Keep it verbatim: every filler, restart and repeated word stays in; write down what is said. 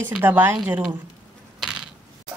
इसे दबाएं जरूर।